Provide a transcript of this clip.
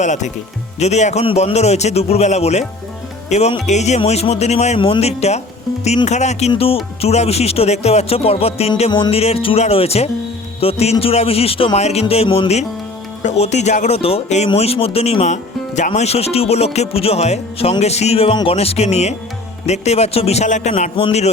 বেলা থেকে, যদি এখন বন্ধ রয়েছে দুপুরবেলা বলে। এবং এই যে মহিষমর্দিনী মায়ের মন্দিরটা তিনখানা কিন্তু চূড়া বিশিষ্ট দেখতে পাচ্ছ, পরপর তিনটে মন্দিরের চূড়া রয়েছে। তো তিন চূড়া বিশিষ্ট মায়ের কিন্তু এই মন্দির অতি জাগ্রত। এই মহিষমর্দিনী মা জামাই ষষ্ঠী উপলক্ষে পুজো হয়, সঙ্গে শিব এবং গণেশকে নিয়ে। দেখতেই পাচ্ছ বিশাল একটা নাট মন্দির।